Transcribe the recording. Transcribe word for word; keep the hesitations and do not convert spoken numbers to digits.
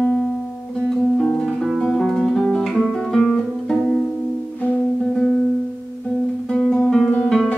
(no speech)